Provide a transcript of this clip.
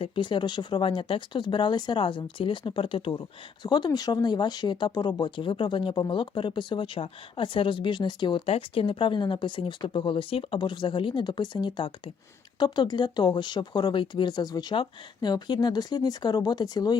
Після розшифрування тексту збиралися разом в цілісну партитуру. Згодом йшов найважчий етап у роботі – виправлення помилок переписувача, а це розбіжності у тексті, неправильно написані вступи голосів або ж взагалі недописані такти. Тобто для того, щоб хоровий твір зазвучав, необхідна дослідницька робота цілої.